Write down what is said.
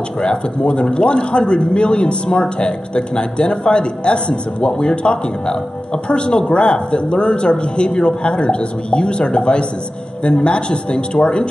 Graph with more than 100 million smart tags that can identify the essence of what we are talking about. A personal graph that learns our behavioral patterns as we use our devices, then matches things to our interests.